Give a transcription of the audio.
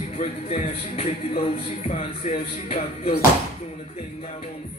She break it down, she take it low, she fine as hell, she bout to go. Doing a thing out on the